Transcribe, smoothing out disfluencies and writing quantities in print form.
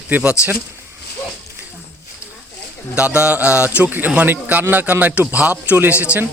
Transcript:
দেখতে পাচ্ছেন দাদা চোখ মানে কান্না কান্না একটু ভাব চলে এসেছেন।